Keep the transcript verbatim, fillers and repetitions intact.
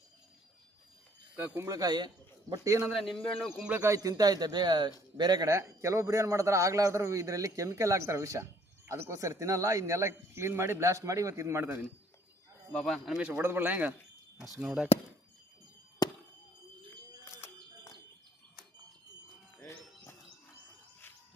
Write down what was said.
ಕ- ಕುಂಬಳಕಾಯಿ. ಬಟ್ ಏನಂದ್ರೆ ನಿಂಬೆಹಣ್ಣು ಕುಂಬಳಕಾಯಿ ತಿಂತಾ ಇದ್ದೆ ಬೇ ಬೇರೆ ಕಡೆ. ಕೆಲವೊಬ್ರು ಏನು ಮಾಡ್ತಾರೆ, ಆಗ್ಲಾರ್ದ್ರು ಇದರಲ್ಲಿ ಕೆಮಿಕಲ್ ಹಾಕ್ತಾರೆ, ವಿಷ. ಅದಕ್ಕೋಸ್ಕರ ತಿನ್ನಲ್ಲ. ಇದನ್ನೆಲ್ಲ ಕ್ಲೀನ್ ಮಾಡಿ ಬ್ಲಾಸ್ಟ್ ಮಾಡಿ ಇವತ್ತು ಇದು ಮಾಡ್ತಾ ಇದೀನಿ. ಬಾಬಾ ಅನ್ಮೇಶ್, ಹೊಡೆದ್ ಬಿಡಲ್ಲ ಹೆಂಗ? ಅಷ್ಟು ನೋಡಕ್ಕೆ.